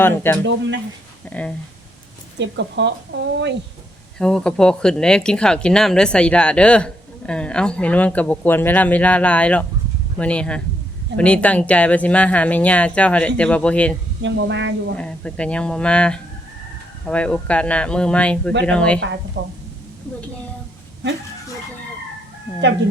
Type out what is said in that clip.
อนกัน ดมนะ เจ็บกระเพาะ โอ้ย โอ้ กระเพาะขึ้นเด้ กินข้าวกินน้ำเด้อ ใส่ละเด้อ เอ้า แม่นวลก็บ่กวนเวลาหลายหรอก มื้อนี้ฮะ วันนี้ตั้งใจว่าสิมาหาแม่ย่าเจ้าหั้นแหละ แต่ว่าบ่เห็น ยังบ่มาอยู่ เพิ่นก็ยังบ่มา เอาไว้โอกาสหน้ามื้อใหม่ พี่น้องเอ้ย เบิดแล้วบ่ปลากระป๋อง เบิดแล้ว ฮะ เบิดแล้ว เจ้ากิน